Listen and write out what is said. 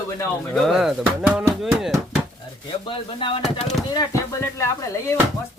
બનાવવા માંડ્યો. હા, તો બનાવવાનો જોઈએ ને. અરે, ટેબલ બનાવવાના ચાલુ કર્યા. ટેબલ એટલે આપણે લઈ આવ્યા મસ્ત.